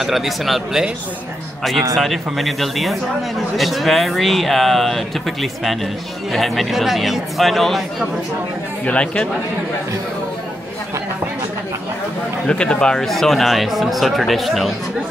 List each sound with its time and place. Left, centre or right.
0.0 s a man's voice: centre
2.0 s a man's voice: centre
8.8 s speech: centre
12.4 s a man's voice: centre